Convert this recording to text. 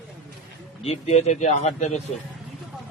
Zip দিয়ে যে আহার দেবে সে।